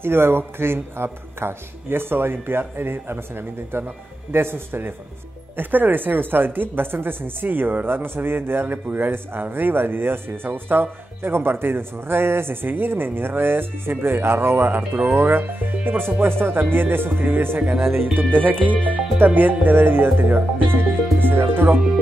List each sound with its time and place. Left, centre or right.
0.0 s a woman's voice: right
5.6 s a woman's voice: right